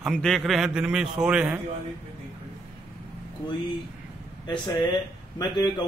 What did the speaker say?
हम देख रहे हैं दिन में सो रहे हैं। कोई ऐसा है, मैं तो ये कहूँ।